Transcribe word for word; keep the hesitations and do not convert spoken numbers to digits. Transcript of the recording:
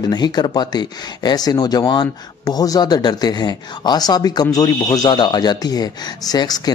नहीं कर पाते। ऐसे नौजवान बहुत ज़्यादा डरते हैं, आसाबी कमज़ोरी बहुत ज़्यादा आ जाती है। सेक्स के।